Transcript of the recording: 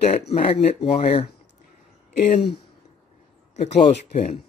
That magnet wire in the clothespin.